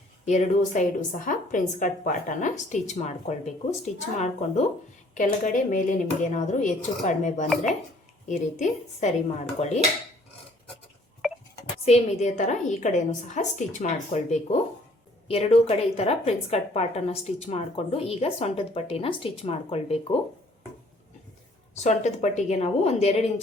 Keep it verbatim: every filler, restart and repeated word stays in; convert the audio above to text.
ಎರಡೂ ಸೈಡು ಸಹ prince cut ಪಾರ್ಟನ್ನು stitch ಮಾಡ್ಕೊಳ್ಬೇಕು. ಸ್ಟಿಚ್ ಮಾಡಿಕೊಂಡು ಕೆಳಗಡೆ ಮೇಲೆ ನಿಮಗೇನಾದರೂ ಹೆಚ್ಚು ಕಡಿಮೆ ಬಂದರೆ ಈ ರೀತಿ ಸರಿ ಮಾಡ್ಕೊಳ್ಳಿ. ಸೇಮ್ ಇದೇ ಥರ ಈ ಕಡೆಯೂ ಸಹ ಸ್ಟಿಚ್ ಮಾಡ್ಕೊಳ್ಬೇಕು. ಎರಡೂ ಕಡೆ ಈ ಥರ ಪ್ರಿನ್ಸ್ ಕಟ್ ಪಾರ್ಟನ್ನು ಸ್ಟಿಚ್ ಮಾಡಿಕೊಂಡು ಈಗ ಸೊಂಟದ ಪಟ್ಟಿನ ಸ್ಟಿಚ್ ಮಾಡ್ಕೊಳ್ಬೇಕು. ಸೊಂಟದ ಪಟ್ಟಿಗೆ ನಾವು ಒಂದೆರಡು ಇಂಚ್.